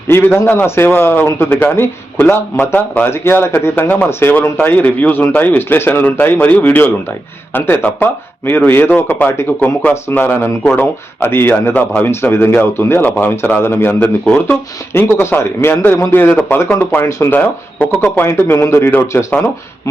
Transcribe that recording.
ఈ విధంగా నా సేవ ఉంటుంది. కానీ కుల మత రాజకీయాలకు అతీతంగా మన సేవలు ఉంటాయి, రివ్యూస్ ఉంటాయి, విశ్లేషణలు ఉంటాయి మరియు వీడియోలు ఉంటాయి. అంతే తప్ప మీరు ఏదో ఒక పార్టీకి కొమ్ము కాస్తున్నారని అనుకోవడం అది అన్యదా భావించిన విధంగా అవుతుంది. అలా భావించరాదని మీ అందరినీ కోరుతూ ఇంకొకసారి మీ అందరి ముందు ఏదైతే 11 పాయింట్స్ ఉన్నాయో ఒక్కొక్క పాయింట్ మీ ముందు రీడౌట్ చేస్తాను.